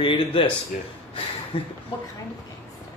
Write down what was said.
Created this. Yeah. What kind of gangster?